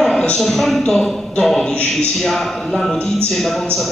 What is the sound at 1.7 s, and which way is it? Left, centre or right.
Speech, left.